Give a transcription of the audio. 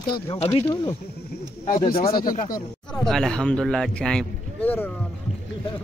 अभी दो लो। अल्हम्दुलिल्लाह चाय।